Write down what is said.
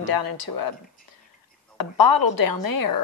Down into a bottle down there.